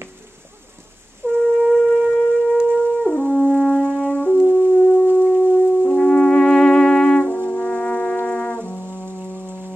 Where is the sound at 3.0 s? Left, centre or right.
Left.